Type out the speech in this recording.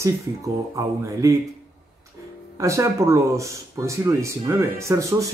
Específico, a una élite. Allá por el siglo XIX, ser socio